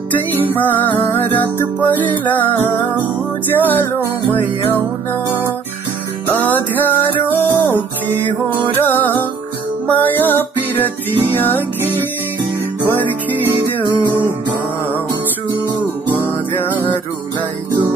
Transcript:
बाटैमा रात पर्ला उज्यालोमै आउन, अँध्यारो के हो र माया पिरती अघि पर्खिदेऊ म आउँछु अँध्यारोलाई।